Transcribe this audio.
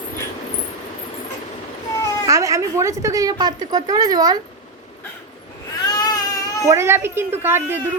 আমি বলেছি তোকে এটা পারতে করতে বলেছি বল, পড়ে যাবি কিন্তু কাঠ দিয়ে। দূর।